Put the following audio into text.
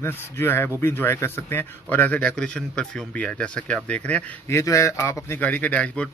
जो है वो भी इंजॉय कर सकते हैं और as a decoration perfume भी है, जैसा कि आप देख रहे हैं। ये जो है आप अपनी गाड़ी के डैशबोर्ड।